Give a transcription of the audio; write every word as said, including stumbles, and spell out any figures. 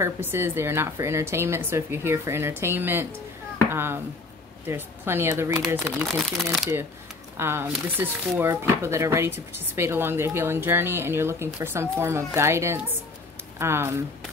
Purposes. They are not for entertainment. So if you're here for entertainment, um, there's plenty of other readers that you can tune into. Um, this is for people that are ready to participate along their healing journey and you're looking for some form of guidance. Um,